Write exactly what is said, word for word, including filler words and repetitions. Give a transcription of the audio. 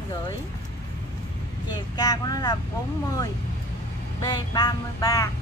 Rưỡi. Chiều cao của nó là bốn mươi, B ba mươi ba.